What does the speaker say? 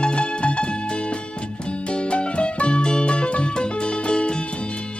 (no speech)